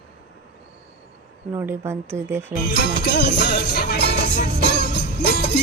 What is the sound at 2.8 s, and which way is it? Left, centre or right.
Music, left.